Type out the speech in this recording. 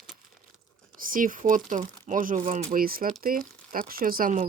Всі фото можу вам вислати, так що замовляйте.